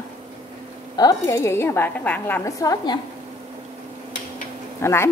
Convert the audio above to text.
Ớt vậy gì bà các bạn làm nước sốt nha. Hồi nãy.